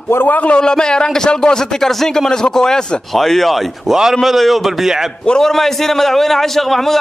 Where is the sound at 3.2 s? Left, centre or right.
Centre.